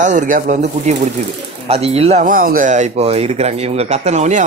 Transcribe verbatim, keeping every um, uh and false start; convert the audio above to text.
ஒரு கேப்பில் வந்து குட்டியை பிடிச்சிது. அது இல்லாமல் அவங்க இப்போ இருக்கிறாங்க. இவங்க கத்தனவொடனே.